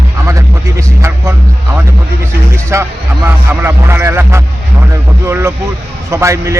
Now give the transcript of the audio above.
আমাদের প্রতিবেশী ঝাড়খণ্ড, আমাদের প্রতিবেশী উড়িষ্যা, আমরা বর্ডার এলাকা, আমাদের গোপীবল্লভপুর, সবাই মিলে।